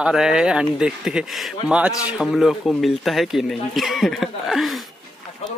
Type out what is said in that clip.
रहे हैं एंड देखते हैं माछ हम लोग को मिलता है कि नहीं।